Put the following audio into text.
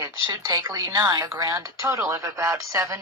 It should take Leni a grand total of about 7.